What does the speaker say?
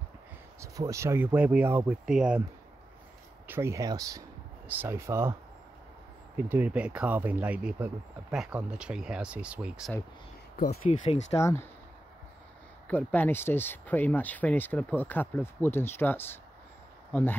So I thought I'd show you where we are with the tree house so far. Been doing a bit of carving lately, but we're back on the tree house this week. So got a few things done. Got the banisters pretty much finished. Going to put a couple of wooden struts on the